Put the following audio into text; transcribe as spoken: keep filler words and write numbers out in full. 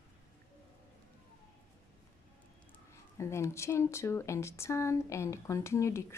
And then chain two and turn and continue decreasing.